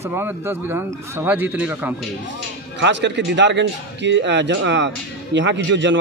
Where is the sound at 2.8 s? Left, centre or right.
Right.